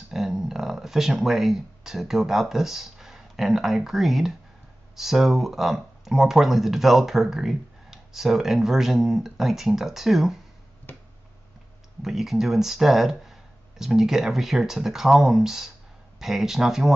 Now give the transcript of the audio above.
and efficient way to go about this, and I agreed. So more importantly, the developer agreed. So in version 19.2, what you can do instead is when you get over here to the columns page, now if you